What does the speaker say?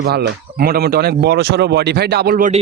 ভালো, মোটামুটি অনেক বড় সড়ো বডি ভাই, ডাবল বডি।